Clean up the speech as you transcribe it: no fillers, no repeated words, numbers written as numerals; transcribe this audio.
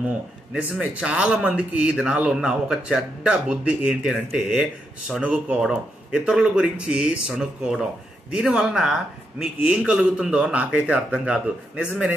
నిజమే, చాలా మందికి ఈ దినాల్లో ఉన్న ఒక చెడ్డ బుద్ధి ఏంటి అని అంటే సణుగుకోవడం, ఇతరుల గురించి సణుక్కోవడం. దీని వలన మీకు ఏం కలుగుతుందో నాకైతే అర్థం కాదు. నిజమే.